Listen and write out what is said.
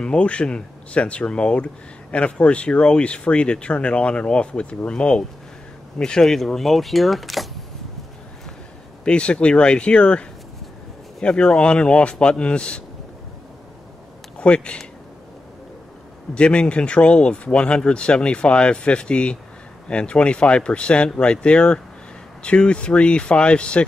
Motion sensor mode, and of course you're always free to turn it on and off with the remote. Let me show you the remote here. Basically right here, you have your on and off buttons, quick dimming control of 175, 50, and 25% right there. 2, 3, 5, 6,